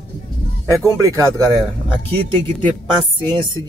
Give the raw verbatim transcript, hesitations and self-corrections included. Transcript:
É complicado, galera. Aqui tem que ter paciência.